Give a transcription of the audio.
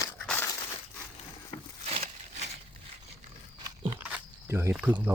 เจอเห็ดผึ้ง